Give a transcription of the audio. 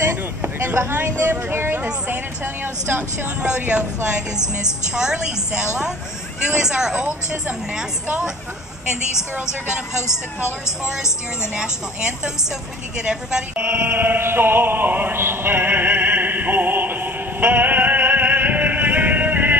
And behind them, carrying the San Antonio Stock Show and Rodeo flag, is Miss Charlie Zella, who is our Old Chisholm mascot. And these girls are going to post the colors for us during the national anthem, so if we could get everybody. Star-spangled banner.